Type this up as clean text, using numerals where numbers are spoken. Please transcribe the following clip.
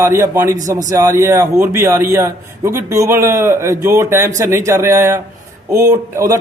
آ رہی ہے، پانی دی سمسیا آ رہی ہے، ہور وی آ رہی ہے، کیونکہ ٹیوب ویل جو ٹائم سر نہیں چل رہیا آ، اوہدا۔